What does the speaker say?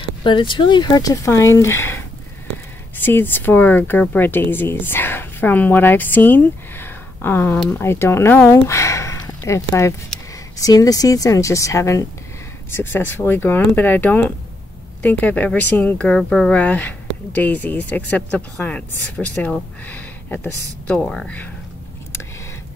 But it's really hard to find seeds for Gerbera daisies from what I've seen. I don't know if I've seen the seeds and just haven't successfully grown them, but I don't think I've ever seen Gerbera daisies except the plants for sale at the store.